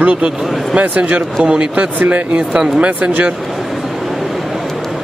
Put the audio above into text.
Bluetooth Messenger, comunitățile, Instant Messenger.